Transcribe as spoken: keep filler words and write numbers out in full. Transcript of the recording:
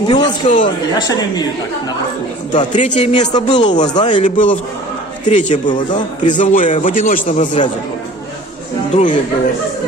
Чемпионского. Я ще не вмію так наверху. Да, третье место было у вас, да, или было в- третье было, да? Призовое в одиночном разряде. Друге было.